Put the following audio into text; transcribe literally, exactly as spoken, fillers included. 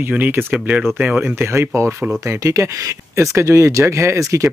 Unique इसके blade होते हैं और इंतहाई पावरफुल होते हैं, ठीक है। इसका जो ये जग है इसकी।